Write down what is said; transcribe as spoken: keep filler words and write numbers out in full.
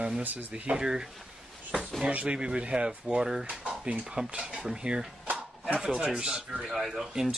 Um, this is the heater. Usually we would have water being pumped from here through filters Appetite's not very high though. into.